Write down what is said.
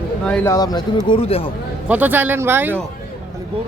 না, এলে আলাপ নাই, তুমি গরু দেখো। কত চাইলেন ভাই? দেখো, খালি গরু।